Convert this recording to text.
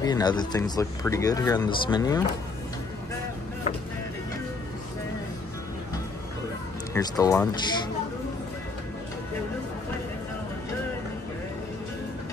And other things look pretty good here on this menu. Here's the lunch.